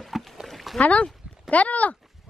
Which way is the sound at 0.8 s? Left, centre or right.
Centre.